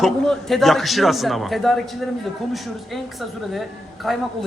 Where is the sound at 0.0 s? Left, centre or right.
Centre.